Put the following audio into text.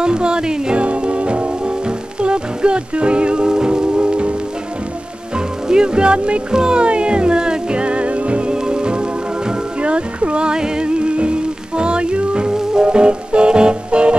Somebody new looks good to you. You've got me crying again, just crying for you.